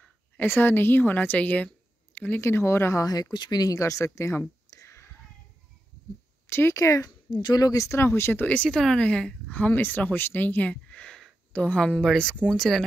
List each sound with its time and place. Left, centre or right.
0.6 s a woman's voice: left
2.4 s speech: left
3.0 s speech: left
4.8 s whispering: left
6.4 s a sound: left
6.7 s speech: left
8.0 s a woman's voice: left
8.6 s speech: centre
12.0 s speech: centre